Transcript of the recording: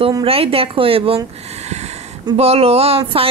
তোমরাই দেখো এবং বলো।